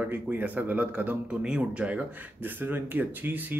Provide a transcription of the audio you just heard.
कि कोई ऐसा गलत कदम तो नहीं उठ जाएगा जिससे जो इनकी अच्छी सी।